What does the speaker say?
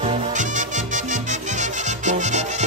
(no speech)